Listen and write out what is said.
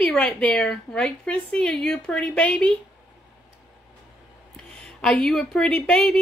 Right there. Right, Prissy? Are you a pretty baby? Are you a pretty baby?